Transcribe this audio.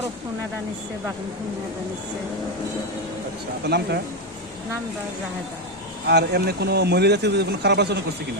Phone এটা নিচ্ছে, button phone এটা নিচ্ছে। আচ্ছা, আপনার নামটা? নামটা জাহেদা। আর এমনি কোনো মহিলা জাতীয় কোনো খারাপ আচরণ করছে কিনা?